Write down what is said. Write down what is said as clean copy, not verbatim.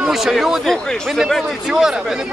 Тому що люди, ви не були вчора, ви не